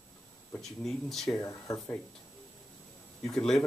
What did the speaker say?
But you needn't share her fate. You can live.